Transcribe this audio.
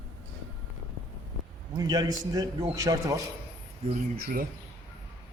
Bunun gergisinde bir ok işareti var. Gördüğünüz gibi şurada.